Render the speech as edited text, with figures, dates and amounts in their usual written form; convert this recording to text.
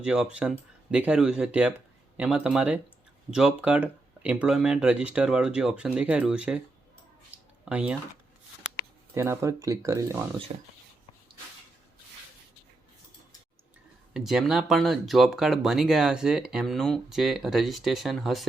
જે ઓપ્શન દેખાઈ રહ્યું છે ટેબ, એમાં તમારે job card employment રજિસ્ટરવાળું જે ઓપ્શન દેખાઈ રહ્યું છે અહીંયા, તેના પર ક્લિક કરી લેવાનું છે. જેમના પણ જોબ કાર્ડ બની ગયા હશે એમનું જે રજિસ્ટ્રેશન હશે.